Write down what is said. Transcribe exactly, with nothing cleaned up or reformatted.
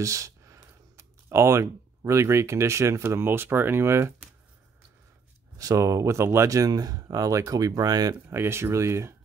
All in really great condition for the most part anyway. So with a legend uh, like Kobe Bryant, I guess you really